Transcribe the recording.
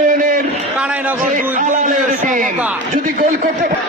কানাইনগর 2, 2-2 সমতা। যদি গোল করতে।